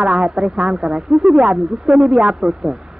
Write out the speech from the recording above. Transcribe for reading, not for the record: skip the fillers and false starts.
रहा है, परेशान कर रहा है, किसी भी आदमी जिसके लिए भी आप सोचते हैं।